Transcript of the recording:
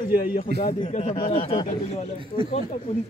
یہ خدا دی قسم، بڑا چھوٹا دل والا ہے۔ وہ کون سا پولیس؟